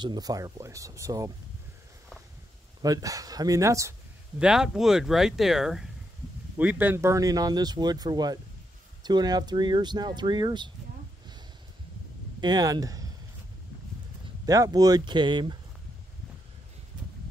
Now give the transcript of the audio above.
In the fireplace. So, but I mean, that's that wood right there. We've been burning on this wood for what, 2.5, 3 years now? 3 years? Yeah. And that wood came.